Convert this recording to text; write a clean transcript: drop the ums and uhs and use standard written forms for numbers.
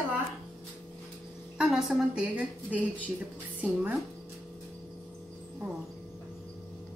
A nossa manteiga derretida por cima, ó.